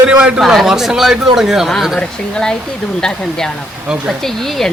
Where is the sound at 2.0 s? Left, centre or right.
Centre.